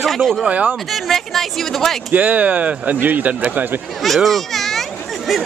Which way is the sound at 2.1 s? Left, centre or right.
Right.